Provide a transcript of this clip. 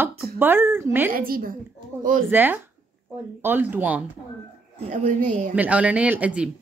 أكبر من القديمة. The old one. الأولانية يعني. من الأولانية القديمة.